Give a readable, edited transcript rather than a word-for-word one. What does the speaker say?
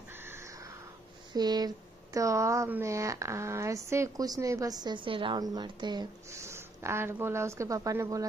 फिर तो मैं ऐसे कुछ नहीं, बस ऐसे राउंड मारते हैं। और बोला, उसके पापा ने बोला।